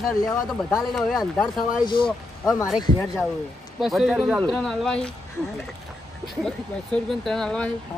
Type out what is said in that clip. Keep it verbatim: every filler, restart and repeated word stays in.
લેવા તો બધા લઈ લો. હવે અંધાર થવાય જુઓ, હવે મારે ઘેર જવું છે. બસો રૂપિયા ત્રણ હાલવા છે. બસો રૂપિયા ત્રણ હાલવા છે.